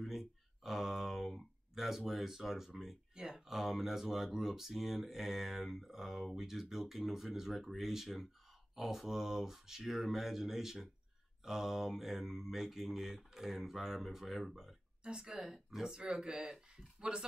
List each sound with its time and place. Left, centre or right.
0.0 s speech: centre
15.0 s speech: right
15.4 s speech: centre; by 17.2 s right